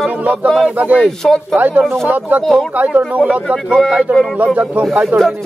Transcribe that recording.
Nwng lobjaknani bagwi. Kaitor nwng lobjak thung, Kaitor nwng lobjak thung, Kaitor nwng lobjak thung, Kaitor nini.